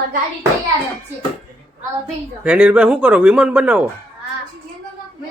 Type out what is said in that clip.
ગાડી તૈયાર જ છે. હાલો, બેસી જાઓ. ફેનિલભાઈ, શું કરો? વિમાન બનાવો? હા.